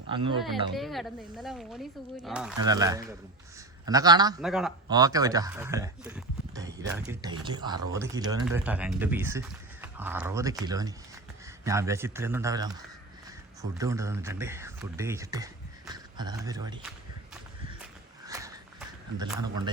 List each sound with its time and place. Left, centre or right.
0.1 s speech: centre
0.7 s speech: centre
18.3 s a sound: centre